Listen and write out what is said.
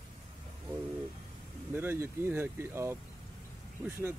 और मेरा यकीन है कि आप कुछ ना।